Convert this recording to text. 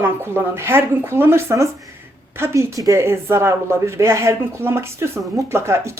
Kullanın. Her gün kullanırsanız tabii ki de zararlı olabilir veya her gün kullanmak istiyorsanız mutlaka